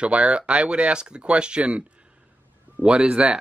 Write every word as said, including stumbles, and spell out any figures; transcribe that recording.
Buyer, I would ask the question, what is that?